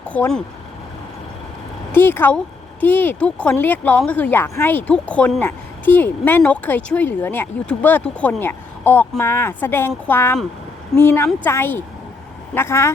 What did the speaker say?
คน ที่ทุกคนเรียกร้องก็คืออยากให้ทุกคนน่ะที่แม่นกเคยช่วยเหลือเนี่ยยูทูบเบอร์ทุกคนเนี่ยออกมาแสดงความมีน้ำใจ นะคะ